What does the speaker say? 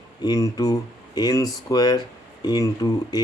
Into n square into.